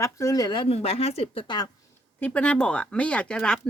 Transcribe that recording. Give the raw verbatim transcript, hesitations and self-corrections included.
รับซื้อเหรียญละหนึ่งบาทห้าสิบสตางค์ที่ป้านาบอกอ่ะไม่อยากจะรับ